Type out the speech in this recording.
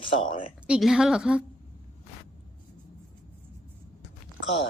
2เลย อีกแล้วเหรอครับ ก็